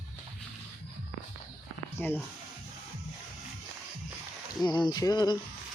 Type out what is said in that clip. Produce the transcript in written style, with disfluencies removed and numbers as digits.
Yan o. Yan siya.